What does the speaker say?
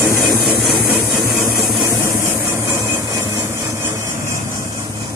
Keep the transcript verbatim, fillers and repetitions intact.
(no speech)